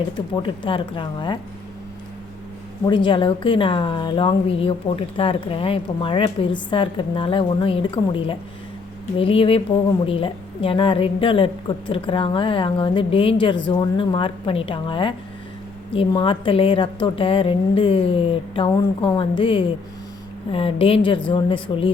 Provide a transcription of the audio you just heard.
எடுத்து போட்டுட்டு தான் இருக்கிறாங்க. முடிஞ்ச அளவுக்கு நான் லாங் வீடியோ போட்டுட்டு தான் இருக்கிறேன். இப்போ மழை பெருசாக இருக்கிறதுனால ஒன்றும் எடுக்க முடியல, வெளியவே போக முடியல. ஏன்னா ரெட் அலர்ட் கொடுத்துருக்குறாங்க. அங்கே வந்து டேஞ்சர் ஜோன்னு மார்க் பண்ணிட்டாங்க. மாத்தளை, ரத்தோட்டை ரெண்டு டவுனுக்கும் வந்து டேஞ்சர் ஜோன்னு சொல்லி.